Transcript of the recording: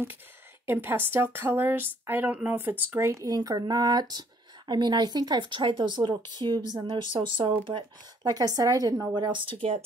In pastel colors. I don't know if it's great ink or not. I mean, I think I've tried those little cubes and they're so-so, but like I said, I didn't know what else to get.